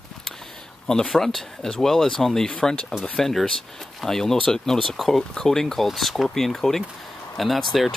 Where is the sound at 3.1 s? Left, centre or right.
Centre.